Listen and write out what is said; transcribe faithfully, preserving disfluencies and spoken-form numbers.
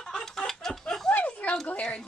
What is your Uncle Harry